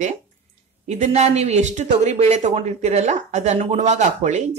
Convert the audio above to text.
ಇದನ್ನ ನೀವು ಎಷ್ಟು ತೊಗರಿ ಬೇಳೆ ತಗೊಂಡಿರ್ತೀರಲ್ಲ ಅದು ಅನುಗುಣವಾಗಿ ಹಾಕೊಳ್ಳಿ.